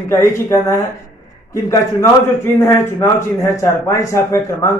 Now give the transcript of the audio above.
इनका एक ही कहना है कि इनका चुनाव जो चिन्ह है, चुनाव चिन्ह है चारपाई छाप है, क्रमांक।